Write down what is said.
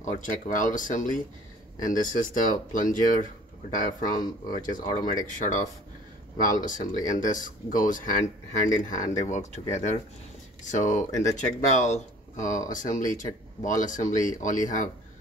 Or check valve assembly, and this is the plunger diaphragm, which is automatic shutoff valve assembly, and this goes hand in hand, they work together. So in the check valve assembly, check ball assembly, all you have